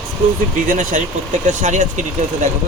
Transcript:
Exclusive ডিজাইনের শাড়ি, প্রত্যেকটা শাড়ি আজকে ডিটেলসে দেখাবো।